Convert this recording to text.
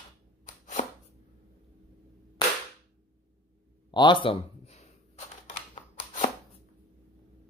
Awesome.